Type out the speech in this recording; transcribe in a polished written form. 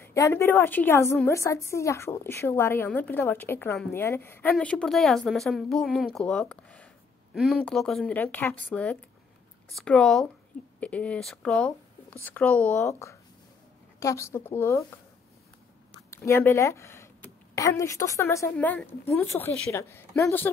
Yəni biri var ki, yazılmır, sadəcə yaşıl işıqları yanır. Bir də var ki, ekranlı. Yəni həm də ki, burada yazılır. Məsələn, bu num clock, num clock özüm deyirəm, caps lock, scroll, scroll, scroll lock, caps lock. Yəni belə. Həm də ki, dostlar, məsələn, mən bunu çox yaşayıram. Mən dostlar.